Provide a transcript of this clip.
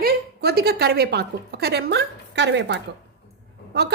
కొద్దిగా కరివేపాకు, ఒక రెమ్మ కరివేపాకు, ఒక